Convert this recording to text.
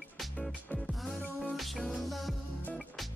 I don't want your love.